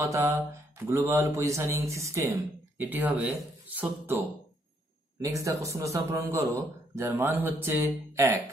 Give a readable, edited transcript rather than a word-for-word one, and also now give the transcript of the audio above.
Global positioning system, এটি হবে সত্য। নেক্সট দেখো, শূন্যস্থান পূরণ করো, যার মান হচ্ছে 1।